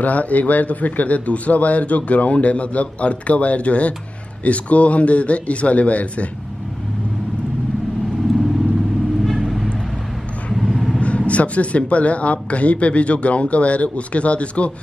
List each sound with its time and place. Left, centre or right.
0.0 s a man's voice: left
9.2 s vehicle: centre
11.0 s a man's voice: left